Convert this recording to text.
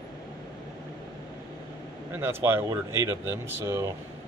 And that's why I ordered 8 of them, so